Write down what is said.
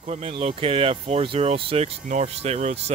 Equipment located at 406 North State Road 7.